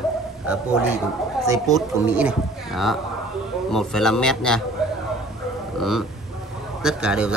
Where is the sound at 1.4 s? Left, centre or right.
Centre.